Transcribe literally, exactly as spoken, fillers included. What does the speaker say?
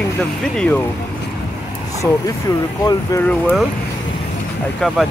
The video. So if you recall very well, I covered.